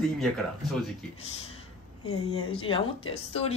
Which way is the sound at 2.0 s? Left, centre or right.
Left.